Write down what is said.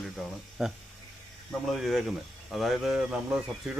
വേണ്ടിയിട്ടാണ് നമ്മളത് ചെയ്തേക്കുന്നത്. അതായത് നമ്മൾ സബ്സിഡി.